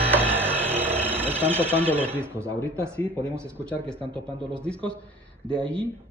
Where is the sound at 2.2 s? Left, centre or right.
Centre.